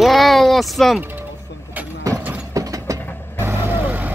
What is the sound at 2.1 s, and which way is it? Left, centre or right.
Clip-clop, right.